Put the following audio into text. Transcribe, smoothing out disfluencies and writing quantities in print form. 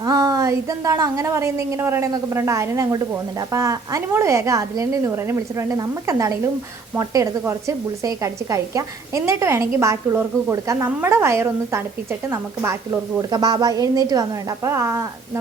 ഇതെന്താണ് അങ്ങനെ പറയുന്നത് ഇങ്ങനെ പറയണതെന്നൊക്കെ പറഞ്ഞിട്ട് ആര്യൻ അങ്ങോട്ട് പോകുന്നുണ്ട്. അപ്പോൾ അനുമോള് വേഗം ആദിലേനെ നൂറേനെ വിളിച്ചിട്ടുണ്ട്, നമുക്ക് എന്താണെങ്കിലും മുട്ടയെടുത്ത് കുറച്ച് ബുൾസയൊക്കെ അടിച്ച് കഴിക്കാം, എന്നിട്ട് വേണമെങ്കിൽ ബാക്കിയുള്ളവർക്ക് കൊടുക്കാം, നമ്മുടെ വയറൊന്ന് തണുപ്പിച്ചിട്ട് നമുക്ക് ബാക്കിയുള്ളവർക്ക് കൊടുക്കാം, ബാബ എഴുന്നേറ്റ് വന്നു വേണ്ട. അപ്പോൾ.